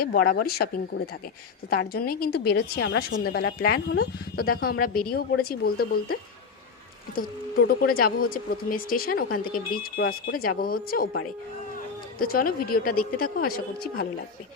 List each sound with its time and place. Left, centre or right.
0.0 s a woman's voice: left
7.2 s speech: left
12.2 s speech: left